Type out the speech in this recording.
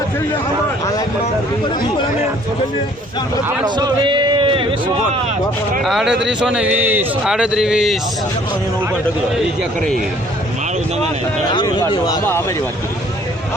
3820, 3820. અમારી વાત.